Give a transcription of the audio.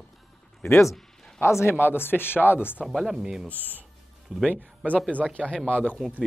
Beleza? As remadas fechadas trabalham menos, tudo bem? Mas apesar que a remada com